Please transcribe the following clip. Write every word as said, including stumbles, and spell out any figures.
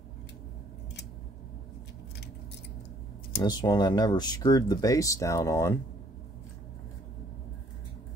This one I never screwed the base down on.